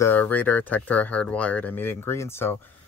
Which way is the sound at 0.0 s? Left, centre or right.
Centre.